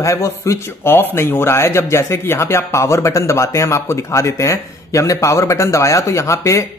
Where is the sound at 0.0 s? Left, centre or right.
Left.